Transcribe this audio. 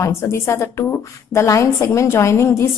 So these are the two, the line segment joining these